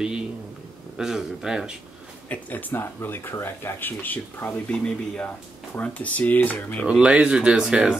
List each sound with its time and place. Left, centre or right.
0.9 s speech: centre
2.2 s speech: left
6.9 s speech: centre